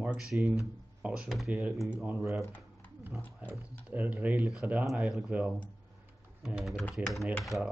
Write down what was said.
Mark seam, alles selecteren, U, unwrap. Nou, hij heeft het redelijk gedaan eigenlijk wel. Ik roteer het 90 graden.